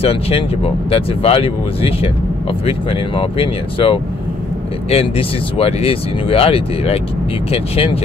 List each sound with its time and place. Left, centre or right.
0.0 s speech: left